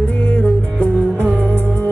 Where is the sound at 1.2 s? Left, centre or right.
Left.